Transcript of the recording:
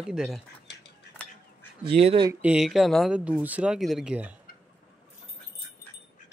किधर है? ये तो एक है ना, तो दूसरा किधर गया है?